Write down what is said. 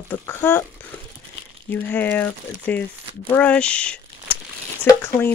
The cup, you have this brush to clean.